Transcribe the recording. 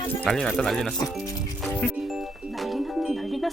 난리 났다, 난리 났어. 난리 났네, 난리 났어.